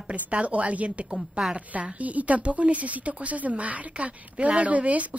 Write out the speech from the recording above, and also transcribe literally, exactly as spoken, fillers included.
Prestado o alguien te comparta. Y, y tampoco necesito cosas de marca. Veo a los bebés.